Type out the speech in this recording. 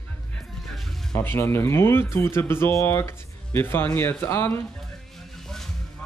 Hab schon eine Mülltüte besorgt. Wir fangen jetzt an.